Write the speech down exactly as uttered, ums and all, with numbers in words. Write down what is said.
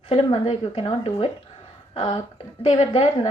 Film வந்து you cannot do it. They were there.